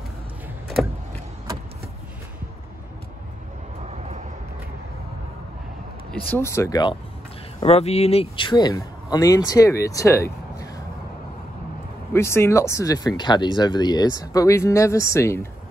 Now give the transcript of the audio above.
It's also got a rather unique trim on the interior too. We've seen lots of different Caddies over the years, but we've never seen